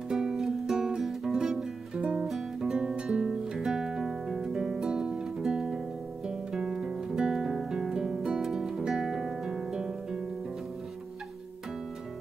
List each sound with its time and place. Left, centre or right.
0.1 s music: centre